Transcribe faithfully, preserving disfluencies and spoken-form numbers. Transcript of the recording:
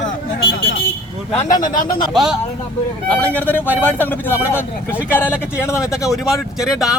രണ്ടെണ്ണം രണ്ടെണ്ണം. അപ്പൊ നമ്മളിങ്ങനത്തെ ഒരു പരിപാടി സംഘടിപ്പിച്ചു. നമ്മളിപ്പോ കൃഷിക്കാരൊക്കെ ചെയ്യണ സമയത്തൊക്കെ ഒരുപാട് ചെറിയ ഡാം.